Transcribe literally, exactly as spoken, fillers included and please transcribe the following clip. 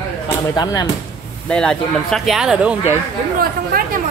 ba mươi tám năm. Đây là chị mình sát giá rồi đúng không chị? Đúng rồi, không bát nha mọi.